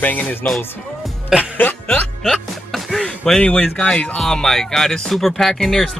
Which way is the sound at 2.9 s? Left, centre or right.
Centre.